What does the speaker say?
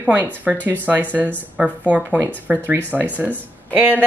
Points for 2 slices or 4 points for 3 slices. And